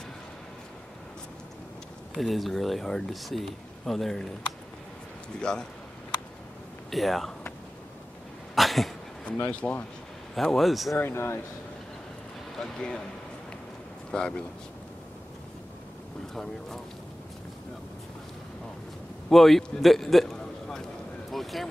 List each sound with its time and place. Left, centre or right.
2.1 s speech: centre
5.4 s speech: centre
6.9 s speech: centre
8.5 s dog: centre
9.5 s speech: centre
10.3 s speech: centre
11.0 s speech: left
12.5 s speech: centre
14.1 s speech: centre
19.2 s a man's voice: centre
21.3 s a sound: centre